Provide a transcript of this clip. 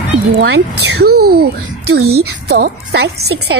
1, 2, 3, 4, 5, 6, 7.